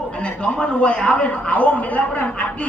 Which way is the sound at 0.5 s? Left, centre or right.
Centre.